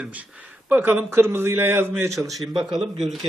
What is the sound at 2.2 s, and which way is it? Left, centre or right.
Speech, centre.